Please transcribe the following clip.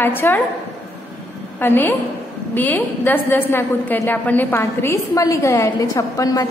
પાછળ અને બે 10 10ના કૂદકા, એટલે આપણને 35 મળી ગયા. એટલે 56માંથી.